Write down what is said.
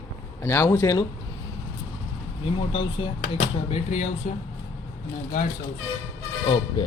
અને આ શું છે એનું? રિમોટ આવશે, એક્સ્ટ્રા બેટરી આવશે અને ગાર્ડ્સ આવશે. ઓકે.